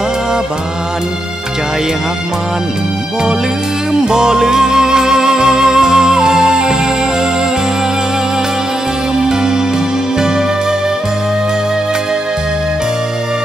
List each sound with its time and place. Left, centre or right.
4.0 s music: right
9.2 s music: right